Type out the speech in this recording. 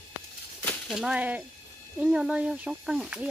Cho nó ít nhau nó sống căng.